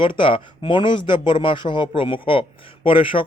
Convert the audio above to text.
কর্তা মনোজ দেববর্মা সহ প্রমুখ। পরে।